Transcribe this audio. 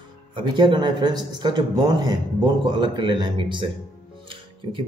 अभी क्या करना है फ्रेंड्स, इसका जो बोन है, बोन को अलग कर लेना है मीट से, क्योंकि।